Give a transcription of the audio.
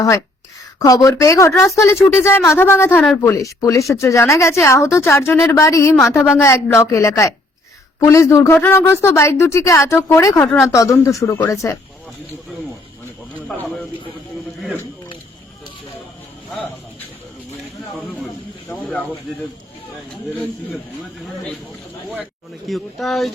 হয়। খবর পেয়ে ঘটনাস্থলে ছুটে যায় মাথাভাঙা থানার পুলিশ। পুলিশ সূত্রে জানা গেছে, আহত চারজনের বাড়ি মাথাভাঙা এক ব্লক এলাকায়। পুলিশ দুর্ঘটনাগ্রস্ত বাইক দুটিকে আটক করে ঘটনার তদন্ত শুরু করেছে। ওটাই।